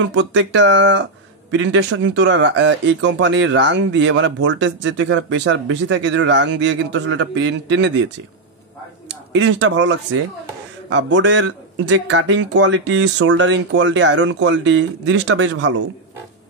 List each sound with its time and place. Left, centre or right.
0.0 s a man's voice: right
9.3 s a man's voice: right